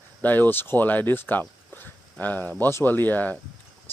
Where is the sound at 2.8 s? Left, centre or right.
Left.